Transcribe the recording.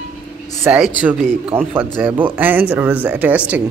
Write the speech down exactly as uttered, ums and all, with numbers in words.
Said to be comfortable and resisting.